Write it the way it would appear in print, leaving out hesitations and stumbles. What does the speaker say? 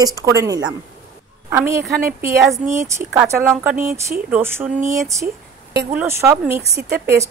Paste করে নিলাম। আমি এখানে পেঁয়াজ নিয়েছি, কাঁচা লঙ্কা নিয়েছি, রসুন নিয়েছি, এগুলো সব মিক্সিতে পেস্ট।